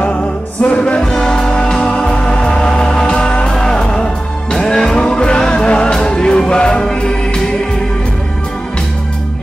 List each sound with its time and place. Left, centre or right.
0.0 s music: left